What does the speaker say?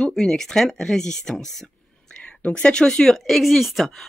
Une extrême résistance. Donc cette chaussure existe.